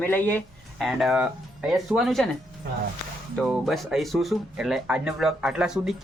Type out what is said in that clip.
લઈએ એન્ડ અહીંયા સુવાનું છે ને, તો બસ અહીં શું શું. એટલે આજનો બ્લોગ આટલા સુધી.